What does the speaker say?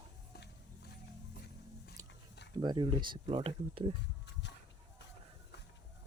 বাড়ি উঠেছে প্লটের ভিতরে।